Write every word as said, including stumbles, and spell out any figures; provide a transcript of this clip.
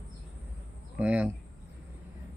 Ayan.